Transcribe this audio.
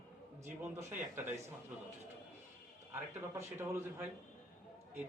জীবন দশায় একটা ডাইসে মাত্র যথেষ্ট। আরেকটা ব্যাপার সেটা হলো যে ভাই, এই